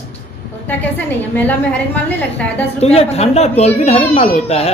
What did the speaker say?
होता कैसे नहीं है, मेला में हर एक माल नहीं लगता है। 10 तो ये ठंडा तोल भी हर एक माल होता है।